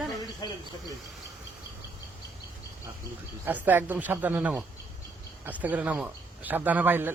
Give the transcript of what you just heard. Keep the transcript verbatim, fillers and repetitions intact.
আস্তে, একদম সাবধানে নামো, আস্তে করে নামো, সাবধানে ভাই।